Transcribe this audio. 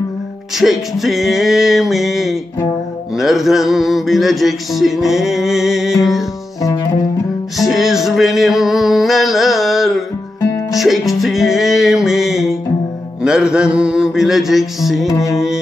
çektiğimi nereden bileceksiniz? Siz benim neler çektiğimi nereden bileceksiniz?